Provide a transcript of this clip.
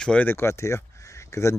줘야 될 것 같아요. 그래서.